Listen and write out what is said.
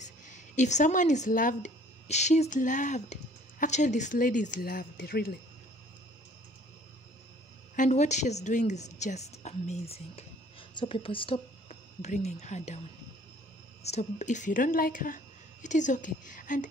If someone is loved, she's loved. Actually, this lady is loved, really. And what she's doing is just amazing. So people, stop bringing her down. Stop. If you don't like her, it is okay. And